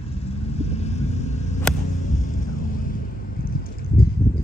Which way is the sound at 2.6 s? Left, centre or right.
Left.